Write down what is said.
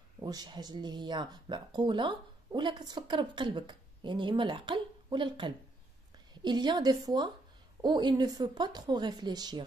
وشي حاجة اللي هي معقولة، ولا كتفكر بقلبك، يعني اما العقل ولا القلب. Il y a des fois où il ne faut pas trop réfléchir.